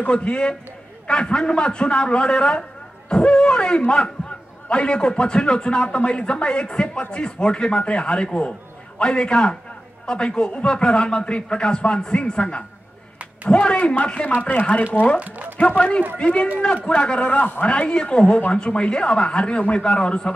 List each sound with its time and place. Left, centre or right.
0.0 s a man's voice: left
15.2 s speech: right
15.6 s a man's voice: left